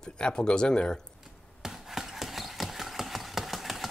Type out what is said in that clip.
Apple goes in there.